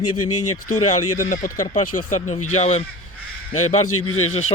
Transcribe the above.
Nie wymienię które, ale jeden na Podkarpaciu ostatnio widziałem, bardziej bliżej Rzeszowa.